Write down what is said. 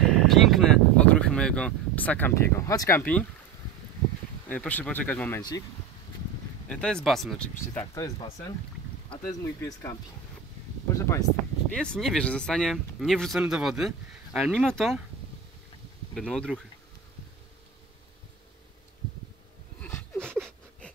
Piękne odruchy mojego psa Kampiego. Chodź, Kampi. Proszę poczekać momencik. To jest basen oczywiście, tak, to jest basen. A to jest mój pies Kampi. Proszę Państwa, pies nie wie, że zostanie nie wrzucony do wody, ale mimo to będą odruchy.